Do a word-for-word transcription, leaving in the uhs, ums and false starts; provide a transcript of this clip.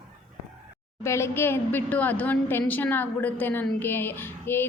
ಬೆಳಗ್ಗೆ ಎದ್ದುಬಿಟ್ಟು ಅದು ಒಂದು ಟೆನ್ಷನ್ ಆಗಿಬಿಡುತ್ತೆ ನನಗೆ. ಏ.